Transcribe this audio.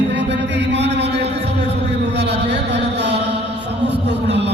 কোনো ব্যক্তি ঈমান এবং ইহতিসাবের সহিত রোজা রাখে, তাহলে তার সমস্ত গুনাহ আল্লাহ।